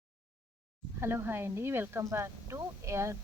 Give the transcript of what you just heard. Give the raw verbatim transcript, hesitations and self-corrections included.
Hello hi అండి, welcome back to A R.